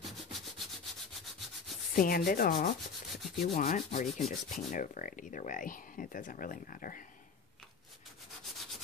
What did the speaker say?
Sand it off if you want, or you can just paint over it. Either way, it doesn't really matter.